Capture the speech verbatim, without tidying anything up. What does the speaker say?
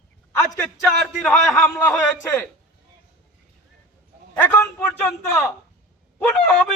আজকে চার দিন হয় হামলা হয়েছে, এখন পর্যন্ত কোনো।